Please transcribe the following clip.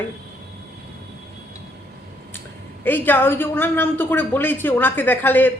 এই যা ওই যে ওনার নাম তো করে বলেইছে, ওনাকে দেখালে।